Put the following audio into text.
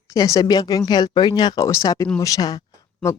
Sinasabihan ko yung helper niya, kausapin mo siya. Mag